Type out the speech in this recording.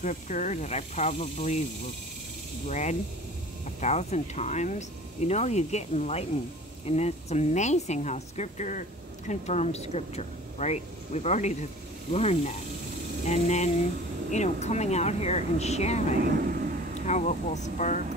Scripture that I probably read 1,000 times. You know, you get enlightened, and it's amazing how scripture confirms scripture, right? We've already learned that. And then, you know, coming out here and sharing how it will spark.